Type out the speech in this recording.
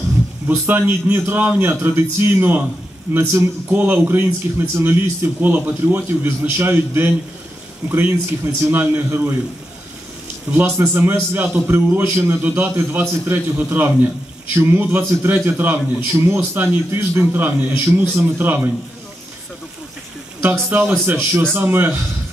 В останні дні травня традиційно кола українських націоналістів, кола патріотів відзначають День українських національних героїв. Власне, саме свято приурочене до дати 23 травня. Чому 23 травня? Чому останній тиждень травня і чому саме травень? Так сталося, що саме